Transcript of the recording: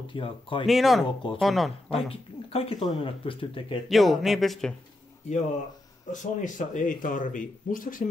Ja kaikki Niin on, ok. On. Kaikki toiminnot pystyy tekemään täältä. Juu, Niin pystyy. Ja Sonyssa ei tarvi. Muistaakseni.